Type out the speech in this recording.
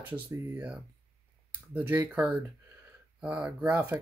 Matches the jCard graphic.